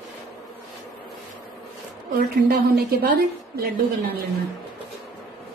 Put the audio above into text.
और ठंडा होने के बाद लड्डू बना लेना।